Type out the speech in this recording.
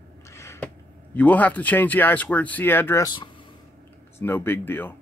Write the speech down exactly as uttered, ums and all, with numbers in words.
You will have to change the I squared C address. It's no big deal.